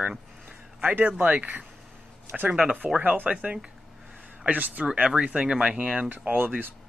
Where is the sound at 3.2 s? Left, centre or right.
Right.